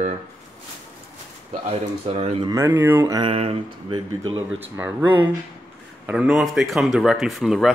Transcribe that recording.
The items that are in the menu, and they'd be delivered to my room. I don't know if they come directly from the